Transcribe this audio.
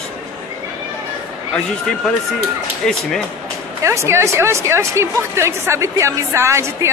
A gente tem, parece esse, né? Eu acho que é importante, sabe, ter amizade, ter